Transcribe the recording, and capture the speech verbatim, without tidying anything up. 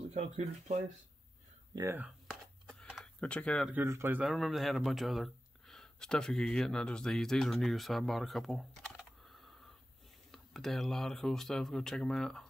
Is it called Cooter's Place? Yeah. Go check it out at Cooter's Place. I remember they had a bunch of other stuff you could get, not just these. These were new, so I bought a couple. But they had a lot of cool stuff. Go check them out.